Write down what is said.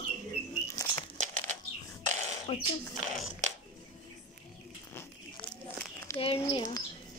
Açık. Görünüyor.